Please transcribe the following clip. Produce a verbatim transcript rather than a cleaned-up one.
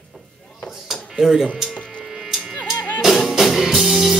There we go.